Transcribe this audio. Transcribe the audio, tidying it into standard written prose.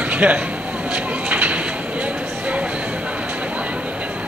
Okay.